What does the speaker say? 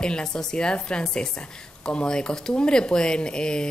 En la sociedad francesa. Como de costumbre, pueden